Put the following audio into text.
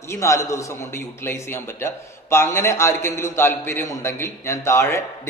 ഈ 4 ദിവസം കൊണ്ട് യൂട്ടിലൈസ് ചെയ്യാൻ പറ്റുക. അപ്പൊ അങ്ങനെ ആർക്കെങ്കിലും താല്പര്യമുണ്ടെങ്കിൽ ഞാൻ താഴെ